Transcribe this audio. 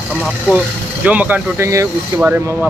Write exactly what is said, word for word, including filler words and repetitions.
हम आपको जो मकान टूटेंगे उसके बारे में हम।